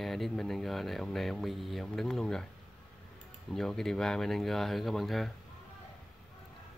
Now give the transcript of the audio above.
Disk Manager này, ông này ông bị gì ông đứng luôn rồi. Mình vô cái Device Manager thử các bạn ha.